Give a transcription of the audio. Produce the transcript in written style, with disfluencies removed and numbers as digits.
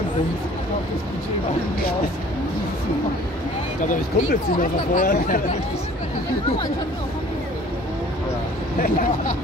Ich glaube, ich Kumpels, die noch verfeuern. 完全没有。